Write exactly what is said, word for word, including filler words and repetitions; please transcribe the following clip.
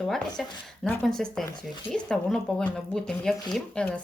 На консистенцію тіста, воно повинно бути м'яким, еластичним.